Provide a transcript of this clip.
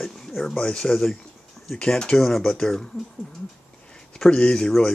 Everybody says you can't tune them, but it's pretty easy, really.